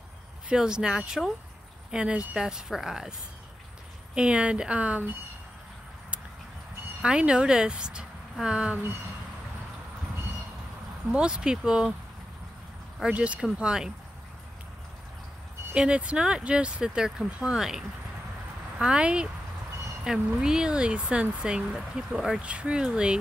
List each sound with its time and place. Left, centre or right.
0.5 s speech: centre
7.0 s speech: centre
11.1 s speech: centre
13.0 s speech: centre
15.7 s speech: centre
20.3 s speech: centre